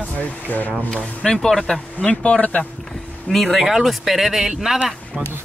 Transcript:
Ay, caramba. No importa, no importa. Ni regalo esperé de él, nada. ¿Cuántos?